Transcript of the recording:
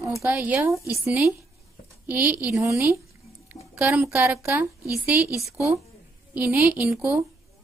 होगा यह, इसने, ये, इन्होंने। कर्म कारक का इसे, इसको, इन्हें, इनको।